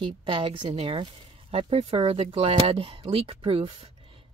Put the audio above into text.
Keep bags in there. I prefer the Glad leak-proof.